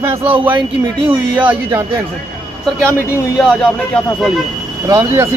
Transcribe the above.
फैसला हुआ है, इनकी मीटिंग हुई है, आइए जानते हैं इनसे। सर, क्या मीटिंग हुई है आज, आपने क्या फैसला लिया? राम जी, ऐसी।